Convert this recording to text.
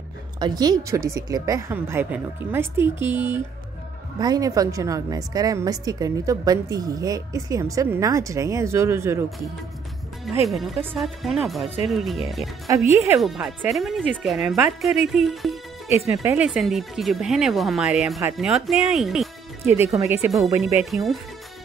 और ये एक छोटी सी क्लिप है हम भाई बहनों की मस्ती की। भाई ने फंक्शन ऑर्गेनाइज करा है, मस्ती करनी तो बनती ही है, इसलिए हम सब नाच रहे हैं ज़ोरों ज़ोरों की। भाई बहनों का साथ होना बहुत ज़रूरी है। अब ये है वो भात सेरेमनी जिसके बारे में बात कर रही थी। इसमें पहले संदीप की जो बहन है वो हमारे यहाँ भात न्योतने आई। ये देखो मैं कैसे बहू बनी बैठी हूँ।